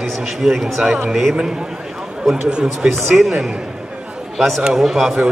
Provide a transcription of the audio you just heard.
Diesen schwierigen Zeiten nehmen und uns besinnen, was Europa für